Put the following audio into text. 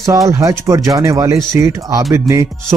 साल हज पर जाने वाले सेठ आबिद ने।